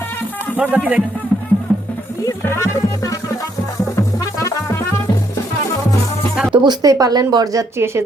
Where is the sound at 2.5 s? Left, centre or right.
Left.